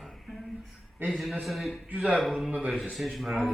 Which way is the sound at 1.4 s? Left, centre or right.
Centre.